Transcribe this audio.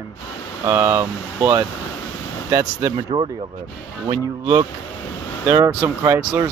But that's the majority of it. When you look, there are some Chryslers.